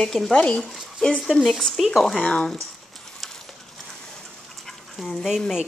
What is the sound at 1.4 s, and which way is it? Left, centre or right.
Speech, centre.